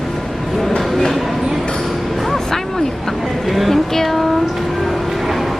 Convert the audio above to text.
Salmon 있다. Thank you.